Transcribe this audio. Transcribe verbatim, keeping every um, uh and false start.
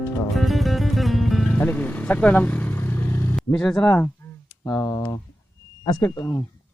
ও, তাহলে কি সেট করে নাম মিশন আছে না? ও, আজকে উম,